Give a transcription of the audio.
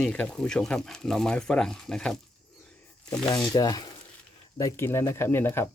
นี่ครับคุณผู้ชมครับหน่อไม้ฝรั่งนะครับ กำลังจะ ได้กินแล้วนะครับเนี่ยนะครับ